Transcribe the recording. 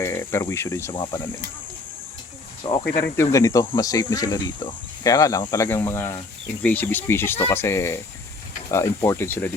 Perwisyo din sa mga pananim. So okay na rin ito yung ganito, mas safe na sila rito. Kaya nga lang, talagang mga invasive species to kasi imported sila dito.